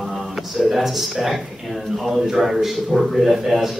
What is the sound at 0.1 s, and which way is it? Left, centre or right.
A man's voice, centre.